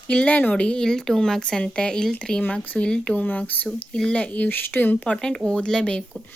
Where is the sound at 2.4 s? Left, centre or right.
Left.